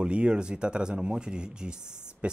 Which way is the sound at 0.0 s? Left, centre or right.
Centre.